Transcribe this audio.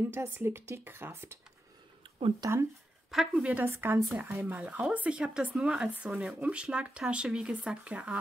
Dahinter liegt die Kraft. Und dann packen wir das Ganze einmal aus. Ich habe das nur als so eine Umschlagtasche, wie gesagt, gearbeitet.